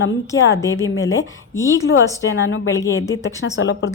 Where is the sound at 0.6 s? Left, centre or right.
Centre.